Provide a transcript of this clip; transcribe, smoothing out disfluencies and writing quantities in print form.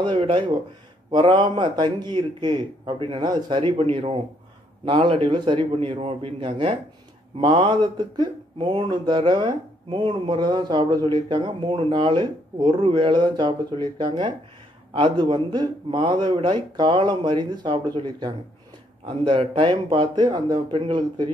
மாதவிடாய் வராமல் தங்கி இருக்குது அப்படின்னா அது சரி பண்ணிடும், நாளடைவில் சரி பண்ணிடும் அப்படின்காங்க. மாதத்துக்கு 3 தடவை 3 முறை தான் சாப்பிட சொல்லியிருக்காங்க. 3 நாள் ஒரு வேளை தான் சாப்பிட சொல்லியிருக்காங்க. அது வந்து மாதவிடாய் காலம் அறிந்து சாப்பிட சொல்லியிருக்காங்க. அந்த டைம் பார்த்து அந்த பெண்களுக்கு தெரியும்.